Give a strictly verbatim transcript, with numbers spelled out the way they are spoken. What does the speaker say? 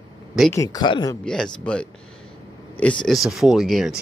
They can cut him, yes, but it's, it's a fully guaranteed.